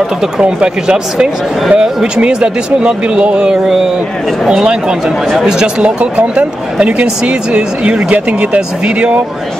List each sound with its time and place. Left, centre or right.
0.4 s speech: centre
5.0 s speech: centre
5.8 s speech: right